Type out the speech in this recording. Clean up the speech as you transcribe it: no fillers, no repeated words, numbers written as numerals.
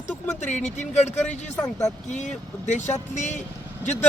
वाहतूक मंत्री नितीन गडकरीजी सांगतात की देशातली जी